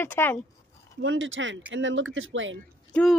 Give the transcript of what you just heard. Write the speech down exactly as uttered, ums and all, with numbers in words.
Ten. one to ten. And then look at this blade. Dude.